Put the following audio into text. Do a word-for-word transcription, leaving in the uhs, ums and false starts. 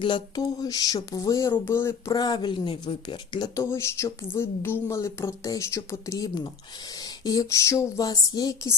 Для того, щоб ви робили правильний вибір, для того, щоб ви думали про те, що потрібно. І якщо у вас є якісь